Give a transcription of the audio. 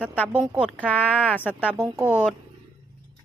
สัตตบงกชค่ะ สัตตบงกช